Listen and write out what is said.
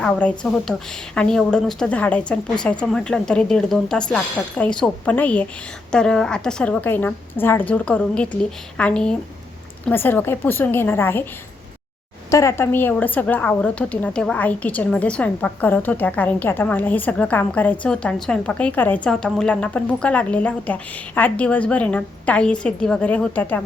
आवरायचं होतं आणि एवढं नुसतं झाडायचं आणि पुसायचं म्हटलं तरी 1.5-2 तास लागतात, काही सोपं नाही आहे. तर आता सर्व काही ना झाडझूड करून घेतली आणि मग सर्व काही पुसून घेणार आहे. तर आता मी एवढं सगळं आवरत होती ना, तेव्हा आई किचनमध्ये स्वयंपाक करत होत्या, कारण की आता मला हे सगळं काम करायचं होतं आणि स्वयंपाकही करायचा होता. मुलांना पण भुका लागलेल्या होत्या. आज दिवसभर आहे ना ताई, सिद्धी वगैरे होत्या, त्या.